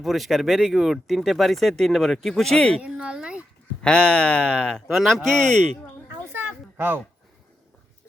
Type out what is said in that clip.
পুরস্কার, very good. তিনটে পারিছে, তিন নম্বর। কি খুশি? হ্যাঁ, তোমার নাম কি? খাও।